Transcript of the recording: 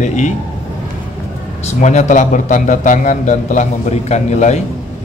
Semuanya telah bertanda tangan dan telah memberikan nilai.